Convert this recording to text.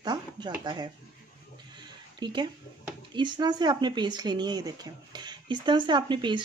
जाता है। ठीक है, इस तरह से आपने पेस्ट लेनी है। ये देखें, इस तरह से आपने पेस्ट।